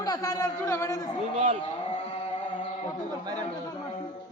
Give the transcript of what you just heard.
দুই বল।